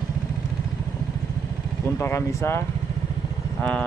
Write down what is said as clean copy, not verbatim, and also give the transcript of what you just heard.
Punta kami sa